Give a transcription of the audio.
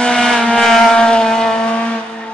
(no speech)